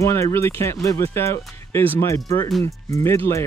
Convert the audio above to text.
One I really can't live without is my Burton Midlayer.